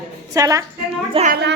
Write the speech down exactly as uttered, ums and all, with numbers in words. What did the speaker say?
चला, झाला.